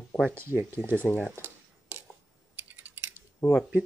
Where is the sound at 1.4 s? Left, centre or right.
Right.